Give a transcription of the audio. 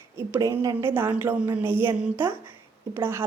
ఇప్పుడు ఏంటంటే దాంట్లో ఉన్న నెయ్యి అంతా ఇప్పుడు ఆ.